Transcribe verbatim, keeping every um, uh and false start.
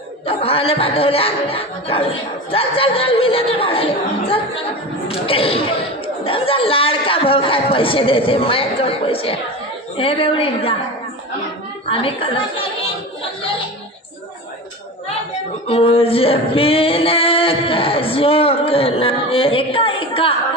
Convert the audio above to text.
त्या भावाने पाठवल्या काढून. चल चल चल, मी नेतो भाड्याने, चल. तुमचा लाडका भाऊ काय पैसे देते, माझ्याजवळ पैसे. हे बेवडी जा, आम्ही कलर. मुझे पीने का शौक नहीं. एका एका.